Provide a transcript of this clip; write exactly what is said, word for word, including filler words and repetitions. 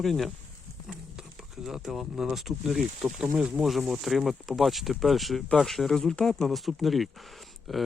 Та показати вам на наступний рік. Тобто ми зможемо отримати, побачити перший, перший результат на наступний рік.